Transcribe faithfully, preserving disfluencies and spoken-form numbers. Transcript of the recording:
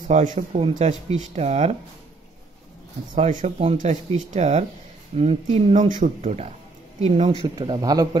ছয়শো পঞ্চাশ পৃষ্ঠার ছয়শো পঞ্চাশ পৃষ্ঠার তিন নং সূত্রটা তিন নং সূত্রটা ভালো করে।